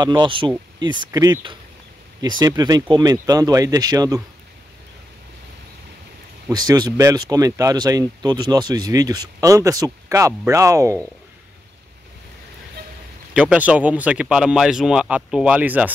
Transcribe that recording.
Nosso inscrito que sempre vem comentando aí, deixando os seus belos comentários aí em todos os nossos vídeos, Anderson Cabral. Então, pessoal, vamos aqui para mais uma atualização.